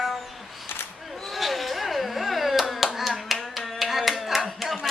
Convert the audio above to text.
อ่ะพี่ท็อปเข้ามา